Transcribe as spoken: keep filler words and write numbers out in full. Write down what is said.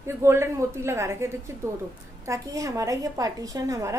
ये गोल्डन मोती लगा रखे देखिए दो दो, ताकि हमारा ये पार्टीशन हमारा।